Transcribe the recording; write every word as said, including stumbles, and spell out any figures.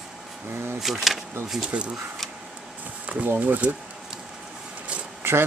And of course, another piece of paper along with it.